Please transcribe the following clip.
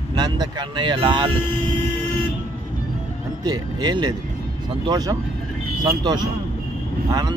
నంద కన్నయ్య లాల్, అంతే, ఏం లేదు. సంతోషం సంతోషం, ఆనందం.